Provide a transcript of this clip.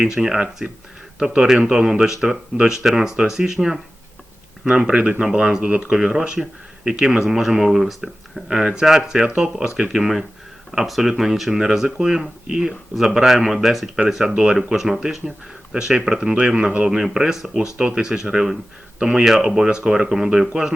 Закінчення акції. Тобто орієнтовно до 14 січня нам прийдуть на баланс додаткові гроші, які ми зможемо вивести. Ця акція топ, оскільки ми абсолютно нічим не ризикуємо і забираємо 10-50 доларів кожного тижня, та ще й претендуємо на головний приз у 100 тисяч гривень. Тому я обов'язково рекомендую кожному.